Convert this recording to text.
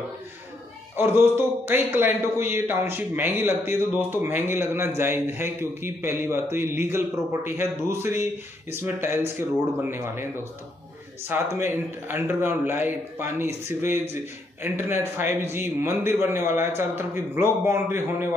और दोस्तों कई क्लाइंटों को ये टाउनशिप महंगी लगती है, तो दोस्तों महंगी लगना जायज़ है, क्योंकि पहली बात तो ये लीगल प्रॉपर्टी है, दूसरी इसमें टाइल्स के रोड बनने वाले हैं दोस्तों, साथ में अंडरग्राउंड लाइट, पानी, sewerage, internet, 5G, मंदिर बनने वाला है, चारों तरफ की ब्लॉक बाउंड्री होने वाली।